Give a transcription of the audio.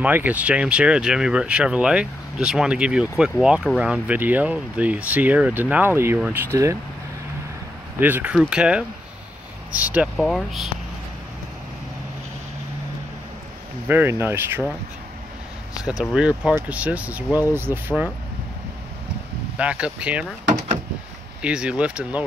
Mike, it's James here at Jimmy Britt Chevrolet. Just wanted to give you a quick walk around video of the Sierra Denali you were interested in. It is a crew cab, step bars. Very nice truck. It's got the rear park assist as well as the front. Backup camera, easy lift and lower.